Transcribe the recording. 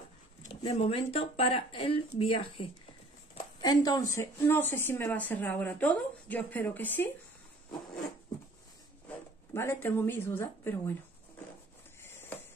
De momento para el viaje. Entonces, no sé si me va a cerrar ahora todo. Yo espero que sí. ¿Vale? Tengo mis dudas, pero bueno.